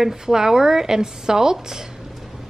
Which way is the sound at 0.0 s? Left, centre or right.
Centre.